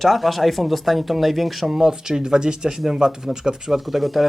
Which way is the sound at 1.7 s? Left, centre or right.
Centre.